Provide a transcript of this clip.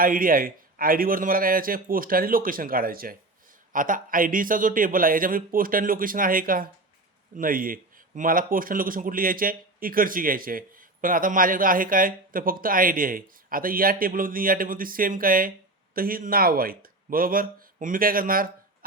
ID आहे. आयडीवरून मला काय घ्यायचं आहे? पोस्ट आणि लोकेशन काढायचे आहे. आता आयडीचा जो टेबल आहे, याच्यामध्ये पोस्ट आणि लोकेशन आहे का? नाही आहे. मला पोस्ट आणि लोकेशन कुठली घ्यायची आहे? इकडची घ्यायची आहे. पण आता माझ्याकडे आहे काय? तर फक्त ID आहे. आता या टेबलमध्ये सेम काय आहे? तर ही नाव आहेत, बरोबर? मग मी काय करणार?